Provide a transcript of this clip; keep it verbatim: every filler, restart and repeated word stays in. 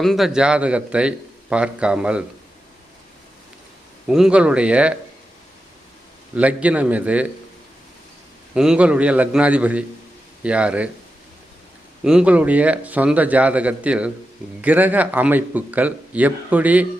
சொந்த ஜாதகத்தை பார்க்காமல் உங்களுடைய லக்கினம் எது, உங்களுடைய லக்னாதிபதி யார், உங்களுடைய சொந்த ஜாதகத்தில் கிரக அமைப்புகள் எப்படி.